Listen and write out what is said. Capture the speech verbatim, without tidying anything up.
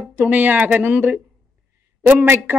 துணையாக நின்று எம்மை.